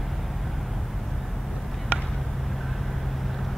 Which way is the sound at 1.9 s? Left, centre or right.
Right.